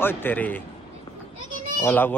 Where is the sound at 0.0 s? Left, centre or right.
Centre.